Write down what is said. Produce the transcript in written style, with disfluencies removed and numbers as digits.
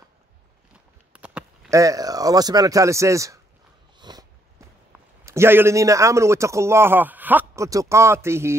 Allah subhanahu wa ta'ala says, Ya ayyuhalladhina amanu wattaqullaha haqqa tuqatihi.